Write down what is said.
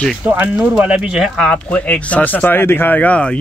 तो अन्नूर वाला भी जो है आपको एकदम सस्ता ही दिखाएगा।